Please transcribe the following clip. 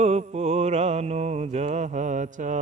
পোড়ানো যাহা।